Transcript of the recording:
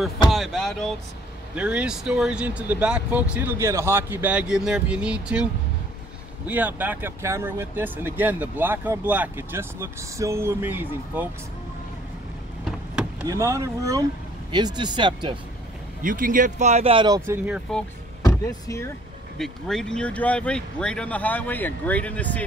For 5 adults. There is storage into the back, folks. It'll get a hockey bag in there if you need to. We have backup camera with this, and again, the black on black, it just looks so amazing, folks. The amount of room is deceptive. You can get 5 adults in here, folks. This here would be great in your driveway, great on the highway, and great in the city.